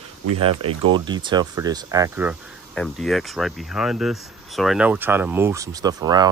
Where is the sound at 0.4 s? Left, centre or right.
Centre.